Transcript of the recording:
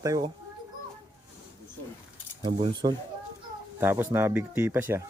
Tayo oh. Nabunsol. Tapos nabigti pa siya.